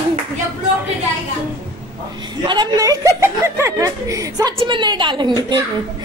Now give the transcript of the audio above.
ये ब्लॉग में जाएगा। अरे नहीं, सच में नहीं डालेंगे।